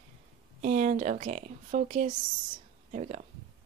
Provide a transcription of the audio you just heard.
And okay, focus. There we go.